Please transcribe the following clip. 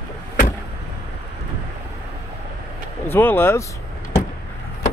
As well as